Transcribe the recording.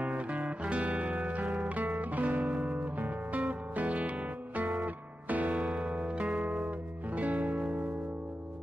(no speech)